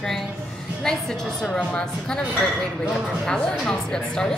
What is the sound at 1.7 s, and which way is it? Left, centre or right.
Speech, centre.